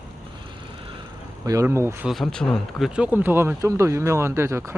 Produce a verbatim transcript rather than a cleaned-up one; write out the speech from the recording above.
열무국수 삼천 원. 그리고 조금 더 가면 좀 더 유명한데 저 칼.